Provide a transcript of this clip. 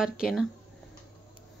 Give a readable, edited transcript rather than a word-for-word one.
के ना।